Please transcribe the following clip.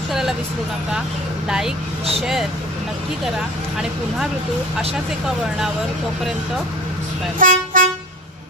करायला विसरू नका, लाईक शेअर नक्की करा आणि पुन्हा भेटू अशाच एका वळणावर. तोपर्यंत बाय.